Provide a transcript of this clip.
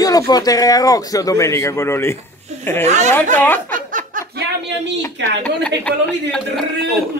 Io lo porterei a Roxio domenica quello lì. Chiami amica, non è quello lì di...